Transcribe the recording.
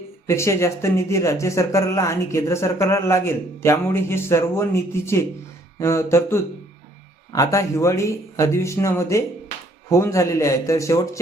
पेक्षा जास्त निधी राज्य सरकारला आणि केंद्र सरकारला लागेल. त्यामुळे हे सर्व नीतीचे तरतूद आता हिवाळी अधिवेशनामध्ये होऊन झालेले आहे. तर शेवटच्या.